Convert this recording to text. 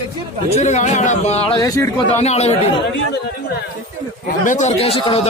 ఇచ్చారు కానీ ఆడ వేసి ఇడుకోద్దామని ఆడ పెట్టిరు. అంబేద్కర్ కేసు ఇక్కడ.